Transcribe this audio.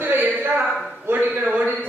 ఎట్లా ఇక్కడ ఓడించాలి?